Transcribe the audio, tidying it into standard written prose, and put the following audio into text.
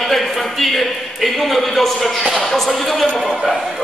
Infantile e il numero di dosi vaccinate. Cosa gli dobbiamo portare?